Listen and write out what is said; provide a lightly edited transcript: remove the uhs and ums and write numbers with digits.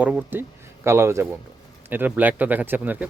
পরবর্তী কালারে যাবো আমরা। এটা ব্ল্যাকটা দেখাচ্ছি আপনাদেরকে।